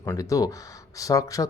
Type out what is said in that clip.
ಕೊಂಡಿದ್ದು, ಸಾಕ್ಷಾತ್.